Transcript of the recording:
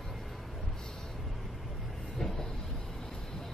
(no speech)